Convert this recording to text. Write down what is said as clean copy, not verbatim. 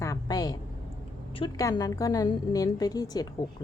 38 ชุดกันนั้นก็นั้นเน้นไปที่ 76